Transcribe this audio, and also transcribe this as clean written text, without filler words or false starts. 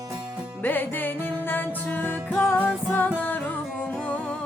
Bedenimden çıkan sana ruhumu.